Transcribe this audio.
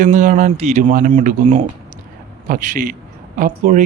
ചെന്ന് കാണാൻ തീരുമാനമെടുക്കുന്നു. പക്ഷേ അപ്പോഴേക്കും.